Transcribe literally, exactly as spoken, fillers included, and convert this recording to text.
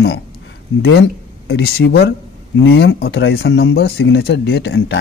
No. Then receiver name, authorization number, signature, date and time.